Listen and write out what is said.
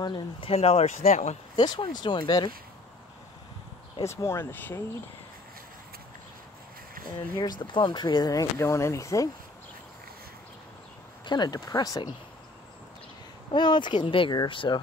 And $10 for that one. This one's doing better. It's more in the shade. And here's the plum tree that ain't doing anything. Kind of depressing. Well, it's getting bigger, so.